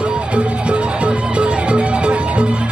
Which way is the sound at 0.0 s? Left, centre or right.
Right.